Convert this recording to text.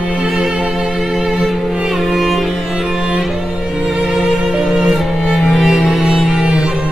(no speech)